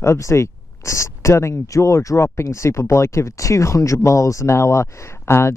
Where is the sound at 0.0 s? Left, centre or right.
Left.